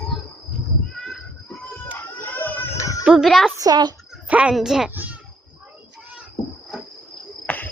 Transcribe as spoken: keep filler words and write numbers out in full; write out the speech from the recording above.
Bu biraz şey sence.